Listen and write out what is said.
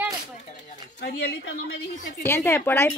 Arielita, no me dijiste que Siéntese por ahí.